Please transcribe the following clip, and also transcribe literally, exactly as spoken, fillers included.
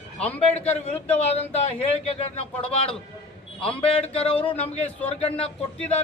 ಅಂಬೇಡ್ಕರ್ ವಿರುದ್ಧವಾದಂತಹ ಹೇಳಿಕೆಗಳನ್ನ ಕೊಡಬಾರದು. ಅಂಬೇಡ್ಕರ್ ಅವರು ನಮಗೆ ಸ್ವರ್ಗನ್ನ ಕೊಟ್ಟಿದ್ದಾರೆ.